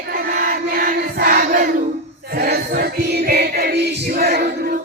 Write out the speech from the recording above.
ज्ञान सागरू, सरस्वती भेटली शिवरुद्रू.